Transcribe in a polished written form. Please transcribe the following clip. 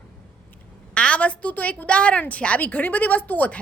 આ વસ્તુ તો એક ઉદાહરણ છે, આવી ઘણી બધી વસ્તુઓ થાય.